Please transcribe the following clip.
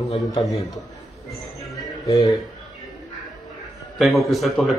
Un ayuntamiento. Tengo que usar estos